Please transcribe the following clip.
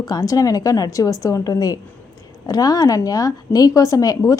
కాంచన వెనుక నడిచి వస్తూ ఉంటుంది. రా అనన్య, నీకోసమే. భూత.